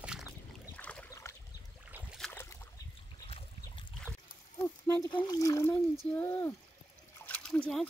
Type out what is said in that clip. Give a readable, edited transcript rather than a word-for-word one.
Mai chỉ có gì mà nhìn chưa? Giá.